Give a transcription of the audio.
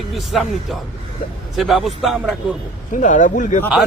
বিশ্রাম নিতে হবে, সে ব্যবস্থা আমরা করব। আরাবুল গ্রেফতার।